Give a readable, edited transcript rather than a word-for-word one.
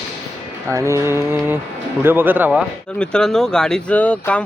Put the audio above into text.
आणि व्हिडिओ बघत राहा. तर मित्रांनो, गाडीचं काम.